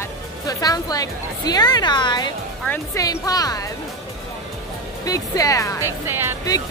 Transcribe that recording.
So it sounds like Sierra and I are in the same pod. Big sad. Big sad. Big,